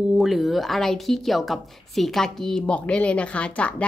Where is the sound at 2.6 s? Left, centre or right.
Left.